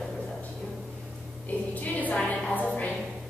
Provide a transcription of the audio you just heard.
It's up to you. If you do design it as a frame,